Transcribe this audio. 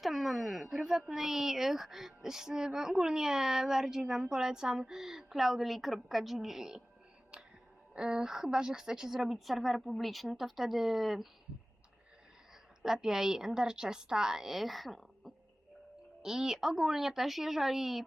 Tam mam prywatny, ogólnie bardziej wam polecam cloudly.gg. Chyba że chcecie zrobić serwer publiczny, to wtedy lepiej Enderchesta. I ogólnie też, jeżeli